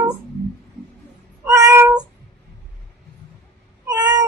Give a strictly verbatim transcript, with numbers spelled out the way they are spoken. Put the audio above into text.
(no speech)